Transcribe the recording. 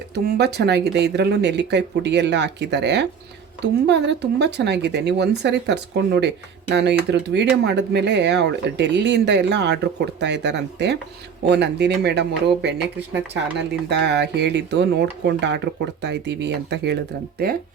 ತುಂಬ ಚೆನ್ನಾಗಿದೆ. ಇದರಲ್ಲೂ ನೆಲ್ಲಿಕಾಯಿ ಪುಡಿ ಎಲ್ಲ ಹಾಕಿದ್ದಾರೆ. ತುಂಬ ಅಂದರೆ ತುಂಬ ಚೆನ್ನಾಗಿದೆ. ನೀವು ಒಂದು ಸರಿ ತರಿಸ್ಕೊಂಡು ನೋಡಿ. ನಾನು ಇದ್ರದ್ದು ವೀಡಿಯೋ ಮಾಡಿದ್ಮೇಲೆ ಅವಳು ಡೆಲ್ಲಿಯಿಂದ ಎಲ್ಲ ಆರ್ಡ್ರ್ ಕೊಡ್ತಾ ಇದ್ದಾರಂತೆ. ಓ, ನಂದಿನಿ ಮೇಡಮ್ ಅವರು ಬೆಣ್ಣೆ ಕೃಷ್ಣ ಚಾನಲಿಂದ ಹೇಳಿದ್ದು ನೋಡ್ಕೊಂಡು ಆರ್ಡ್ರ್ ಕೊಡ್ತಾ ಇದ್ದೀವಿ ಅಂತ ಹೇಳಿದ್ರಂತೆ.